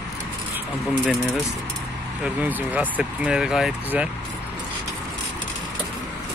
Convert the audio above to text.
Şu an bunu deniyoruz. Gördüğünüz gibi gaz tepkimeleri gayet güzel.